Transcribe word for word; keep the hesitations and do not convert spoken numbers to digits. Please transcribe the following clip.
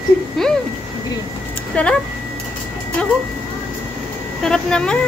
Hmm. Green. Sarap. Naku. Sarap naman.